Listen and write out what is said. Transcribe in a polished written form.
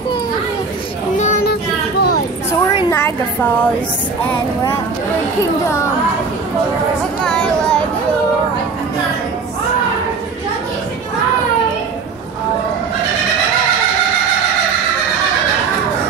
So we're in Niagara Falls and we're at Bird Kingdom. My legs.